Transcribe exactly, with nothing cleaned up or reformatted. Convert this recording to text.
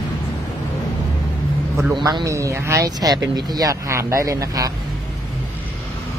คุณลุงมั่งมีให้แชร์เป็นวิทยาทานได้เลยนะคะ